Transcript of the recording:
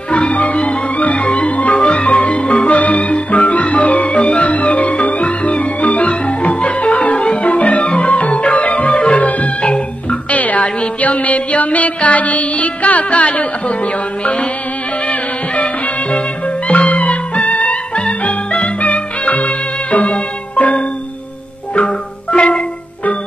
အဲ့ဒါတွေပြောမယ်ပြောမယ်ကာကြီးကကလို့အဟုတ်ပြောမယ်။